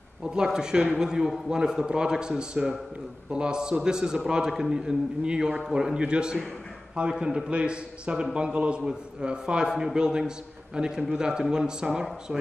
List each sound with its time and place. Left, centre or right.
0.2 s a man's voice: centre